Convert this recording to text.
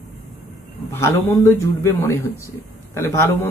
ভালো মন্দ জুটবে মনে হচ্ছে। তাহলে ভালো মন্দ।